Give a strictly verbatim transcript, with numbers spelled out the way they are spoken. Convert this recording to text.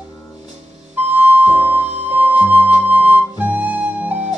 (no speech)